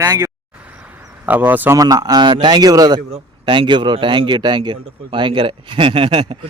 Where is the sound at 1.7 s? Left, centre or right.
Right.